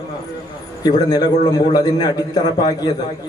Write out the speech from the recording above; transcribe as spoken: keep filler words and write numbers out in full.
ഇവിടെ നിലകൊള്ളുമ്പോൾ അതിനെ അടിത്തറ പാകിയത്.